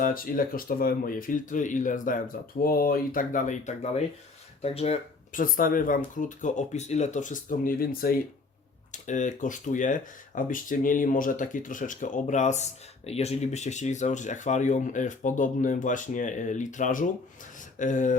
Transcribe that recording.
Ile kosztowały moje filtry, ile zdałem za tło i tak dalej, i tak dalej. Także przedstawię Wam krótko opis, ile to wszystko mniej więcej kosztuje, abyście mieli może taki troszeczkę obraz, jeżeli byście chcieli założyć akwarium w podobnym właśnie litrażu.